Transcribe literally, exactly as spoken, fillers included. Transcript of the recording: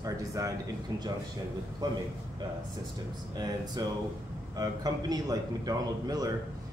Are designed in conjunction with plumbing uh, systems. And so a company like McDonald Miller